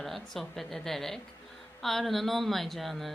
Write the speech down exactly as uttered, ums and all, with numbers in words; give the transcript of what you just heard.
Sohbet ederek ağrının olmayacağını.